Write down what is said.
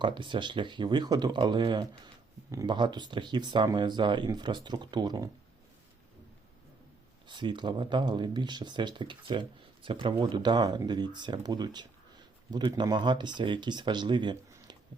Шукатися шляхи виходу, але багато страхів саме за інфраструктуру. Світла, вода, але більше все ж таки це про воду. Да, дивіться, будуть намагатися якісь важливі.